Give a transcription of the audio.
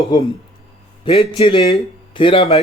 போகும். பேச்சிலே திறமை.